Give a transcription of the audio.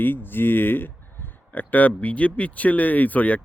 যে একটা বিজেপির ছেলে, এই সরি,